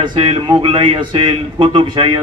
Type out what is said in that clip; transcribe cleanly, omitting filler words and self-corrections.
असेल, मोगलाई असेल, कुतुबशाही.